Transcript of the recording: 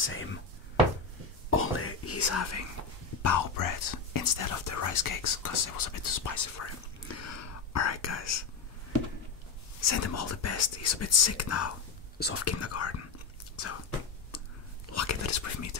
Same. Only he's having bao bread instead of the rice cakes because it was a bit too spicy for him. Alright, guys. Send him all the best. He's a bit sick now. He's off kindergarten. So, lucky that he's with me.